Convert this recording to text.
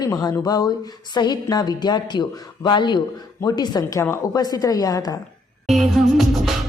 મહાનુભાવો સહિતના વિદ્યાર્થીઓ, વાલીઓ મોટી સંખ્યામાં ઉપસ્થિત રહ્યા હતા. हम।